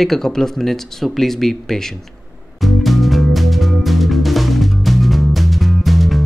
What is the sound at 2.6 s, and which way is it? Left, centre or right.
Music, centre.